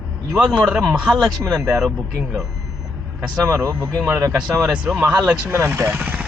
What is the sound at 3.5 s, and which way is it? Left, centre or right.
Speech, right.